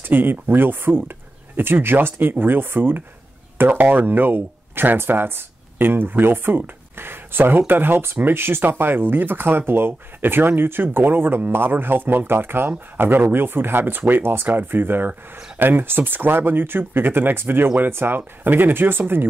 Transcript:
Eat real food. If you just eat real food, there are no trans fats in real food. So I hope that helps. Make sure you stop by, leave a comment below. If you're on YouTube, go on over to modernhealthmonk.com. I've got a real food habits weight loss guide for you there. And subscribe on YouTube. You'll get the next video when it's out. And again, if you have something you